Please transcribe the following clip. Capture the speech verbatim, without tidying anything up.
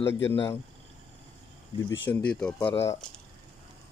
Lagyan ng division dito para.